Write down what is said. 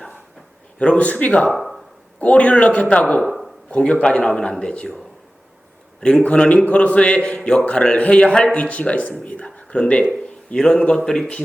여러분, 수비가 골인을 넣겠다고 공격까지 나오면 안 되죠. 링커는 링커로서의 역할을 해야 할 위치가 있습니다. 그런데 이런 것들이